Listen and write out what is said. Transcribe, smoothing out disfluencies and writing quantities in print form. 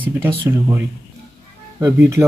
রেসিপিটা শুরু করি। বিট।